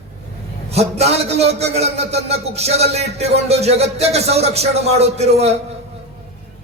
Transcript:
14 ಲೋಕಗಳನ್ನು ತನ್ನ ಕುಕ್ಷದಲ್ಲಿ ಇಟ್ಟುಕೊಂಡು ಜಗತ್ತಕ್ಕೆ ಸಂರಕ್ಷಣೆ ಮಾಡುತ್ತಿರುವ.